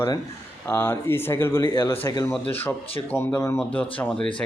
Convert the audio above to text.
পারেন। আর এই সাইকেলগুলি এলো সাইকেলের মধ্যে সবচেয়ে কম দামের মধ্যে হচ্ছে আমাদের এই।